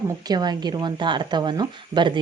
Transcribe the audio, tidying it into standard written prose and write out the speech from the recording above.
ಮುಖ್ಯವಾಗಿರುವಂಥ ಅರ್ಥವನ್ನು.